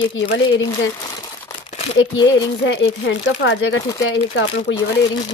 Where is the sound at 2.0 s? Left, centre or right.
Centre.